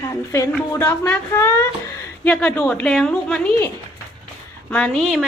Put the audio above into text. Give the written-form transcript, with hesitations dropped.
พันธุ์ French Bulldog นะคะ อย่ากระโดดแรงลูกมานี่ มานี่มา